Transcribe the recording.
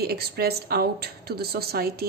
Expressed out to the society.